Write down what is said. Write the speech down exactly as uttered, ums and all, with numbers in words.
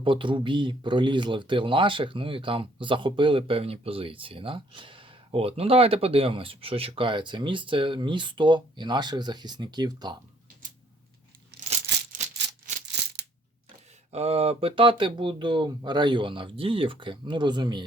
По трубі пролізли в тил наших, ну і там захопили певні позиції. Да? От, ну давайте подивимось, що чекає це місце, місто і наших захисників там. Е, питати буду район Авдіївки, ну розумієте.